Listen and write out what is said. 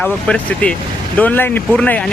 आवक परिस्थिती दोन लाईन पूर्ण आहे आणि.